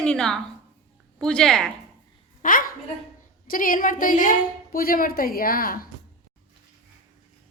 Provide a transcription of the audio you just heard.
ನೀನು ಪೂಜೆ? ಹಾಂ ಸರಿ, ಏನು ಮಾಡ್ತಾ ಇದೀಯಾ? ಪೂಜೆ ಮಾಡ್ತಾ ಇದೀಯಾ?